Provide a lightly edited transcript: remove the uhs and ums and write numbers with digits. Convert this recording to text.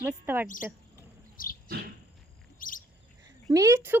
मस्त वाटतं. मी.